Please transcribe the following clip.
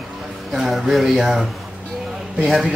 Going to really be happy.